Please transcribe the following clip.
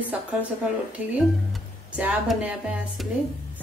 ସକାଳୁ ସକାଳୁ ଉଠିକି ଚା ବନେଇବା ପାଇଁ ଆସିଲି।